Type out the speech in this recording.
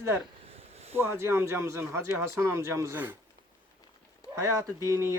Sizler bu hacı amcamızın, Hacı Hasan amcamızın hayatı dini.